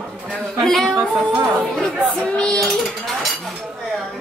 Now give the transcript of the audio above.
Hello, it's me.